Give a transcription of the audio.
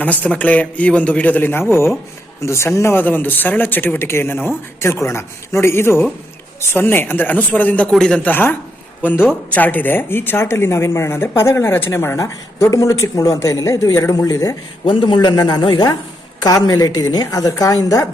ನಮಸ್ತೆ ಮಕ್ಕಳೇ, ಈ ಒಂದು ವಿಡಿಯೋದಲ್ಲಿ ನಾವು ಒಂದು ಸಣ್ಣವಾದ ಒಂದು ಸರಳ ಚಟುವಟಿಕೆಯನ್ನು ನಾವು ತಿಳ್ಕೊಳ್ಳೋಣ. ನೋಡಿ, ಇದು 0 ಅಂದ್ರೆ ಅನುಸ್ವರದಿಂದ ಕೂಡಿದಂತಹ ಒಂದು ಚಾರ್ಟ್ ಇದೆ. ಈ ಚಾರ್ಟ್ ಅಲ್ಲಿ ನಾವೇನ್ ಮಾಡೋಣ ಅಂದ್ರೆ ಪದಗಳನ್ನ ರಚನೆ ಮಾಡೋಣ. ದೊಡ್ಡ ಮುಳ್ಳು ಚಿಕ್ಕ ಮುಳ್ಳು ಅಂತ ಏನಿಲ್ಲ, ಇದು ಎರಡು ಮುಳ್ಳಿದೆ. ಒಂದು ಮುಳ್ಳನ್ನ ನಾನು ಈಗ ಕಾದ ಮೇಲೆ ಇಟ್ಟಿದ್ದೀನಿ. ಅದ ಕಾಯಿಂದ.